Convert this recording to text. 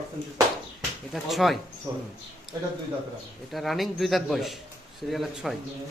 এটা 6। এটা দুই দাঁত রানিং। এটা রানিং, দুই দাঁত বয়স, সিরিয়ালের 6।